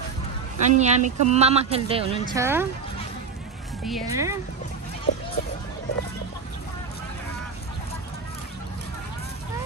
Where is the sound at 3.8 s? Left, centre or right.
Centre.